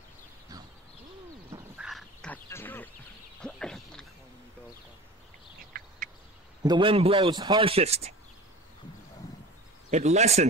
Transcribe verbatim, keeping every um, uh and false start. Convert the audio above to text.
God damn it. The wind blows harshest. It lessens.